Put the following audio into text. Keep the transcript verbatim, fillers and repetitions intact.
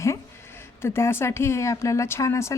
आहे. तर त्यासाठी हे आपल्याला छान असं.